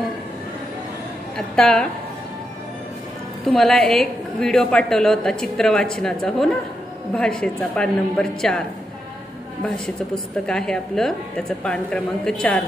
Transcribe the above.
आता तुम्हाला एक व्हिडिओ पाठवला होता चित्रवाचनाचा, हो ना, भाषेचा, पान नंबर 4, भाषेचं पुस्तक आहे आपलं, त्याचं पान क्रमांक 4.